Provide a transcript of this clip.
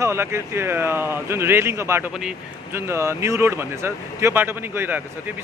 होला कि त्यो जुन रेलिङको बाटो पनि जुन न्यु रोड भन्ने छ त्यो बाटो पनि गइरहेको छ। त्यो।